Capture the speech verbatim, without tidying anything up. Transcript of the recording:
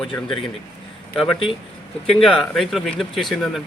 చేయడం జరిగింది. కాబట్టి ముఖ్యంగా రైతులకు విజ్ఞప్తి చేసింది ఏంటంటే.